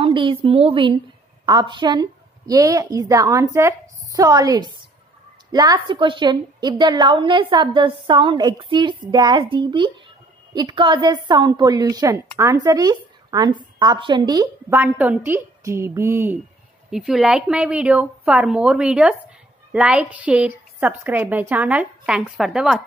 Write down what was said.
Is moving. Option A is the answer, solids. Last question, if the loudness of the sound exceeds dash dB, it causes sound pollution. Answer is option D, 120 dB. If you like my video, for more videos, like, share, subscribe my channel. Thanks for the watching.